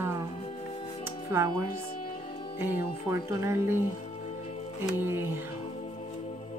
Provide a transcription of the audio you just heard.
Flowers. Unfortunately,